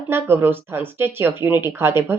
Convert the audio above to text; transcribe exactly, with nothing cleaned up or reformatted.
ના ગૌરવસ્થાન statue of unity ખાતે.